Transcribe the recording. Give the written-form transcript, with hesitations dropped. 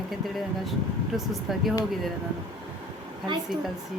ಯಾಕೆಂತೇಳಿ ನನಗೆ ಅಷ್ಟು ಸುಸ್ತಾಗಿ ಹೋಗಿದ್ದೇನೆ ನಾನು. ಕಲಿಸಿ ಕಲಿಸಿ.